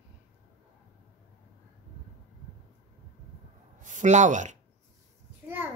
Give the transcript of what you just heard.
Flower. Flower.